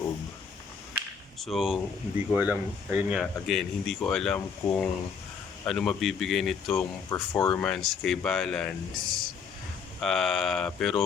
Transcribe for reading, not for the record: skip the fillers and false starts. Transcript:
So, hindi ko alam, ayun nga, again, hindi ko alam kung ano mabibigay nitong performance kay Balance. Pero